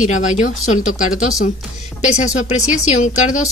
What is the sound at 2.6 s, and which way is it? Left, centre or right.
Speech, left.